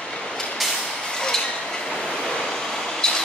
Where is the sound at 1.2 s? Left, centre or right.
Centre.